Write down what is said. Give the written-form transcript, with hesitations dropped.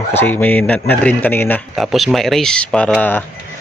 Kasi may na-drain kanina. Tapos may erase para.